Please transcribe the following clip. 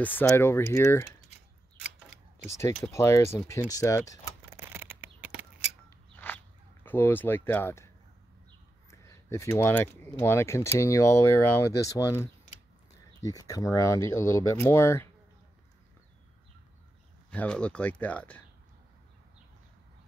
This side over here, just take the pliers and pinch that closed like that. If you want to continue all the way around with this one, you could come around a little bit more, have it look like that.